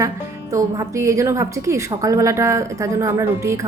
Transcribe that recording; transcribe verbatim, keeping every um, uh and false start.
তো ভাবছি, এই জন্য ভাবছি কি সকালবেলাটা তার জন্য আমরা রুটি।